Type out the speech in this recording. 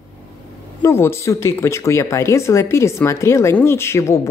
Ну вот, всю тыквочку я порезала, пересмотрела, ничего.